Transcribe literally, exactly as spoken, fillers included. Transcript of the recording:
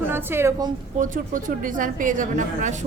আছে, এরকম প্রচুর প্রচুর ডিজাইন পেয়ে যাবেন আপনারা।